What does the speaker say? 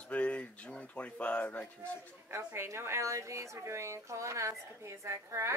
Bay, June 25, 1960. Okay, no allergies. We're doing a colonoscopy, is that correct?